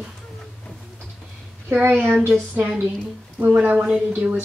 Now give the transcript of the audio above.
Here I am just standing, when what I wanted to do was